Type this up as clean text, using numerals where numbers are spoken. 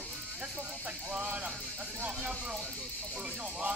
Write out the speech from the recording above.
Reste en contact, voilà. Là, c'est mis un peu en position, voilà.